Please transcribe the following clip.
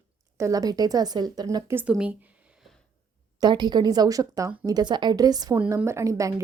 त्याला भेटायचं असेल तर नक्कीच तुम्ही त्या ठिकाणी जाऊ शकता. मी त्याचा address, phone number आणि बँक.